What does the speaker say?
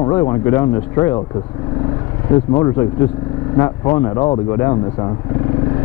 Don't really want to go down this trail because this motorcycle's just not fun at all to go down this on.